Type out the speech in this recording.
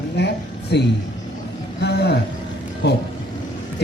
และ 4 5 6